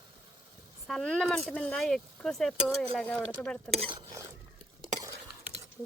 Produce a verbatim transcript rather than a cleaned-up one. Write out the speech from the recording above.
సన్న మంట మీద ఎక్కువసేపు ఇలాగ ఉడకబెడుతున్నాం.